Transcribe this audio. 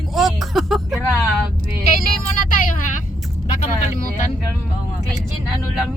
Ok. Grabe. Kay Loy muna tayo ha. Baka makalimutan. Hanggang kay Jean, ano lang.